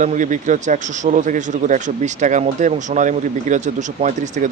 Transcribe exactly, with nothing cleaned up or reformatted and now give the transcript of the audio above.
মুরগি বিক্রি হচ্ছে একশো ষোলো থেকে শুরু করে একশো বিশ টাকার মধ্যে এবং সোনালী মুরগি বিক্রি হচ্ছে দুশো পঁয়ত্রিশ থেকে।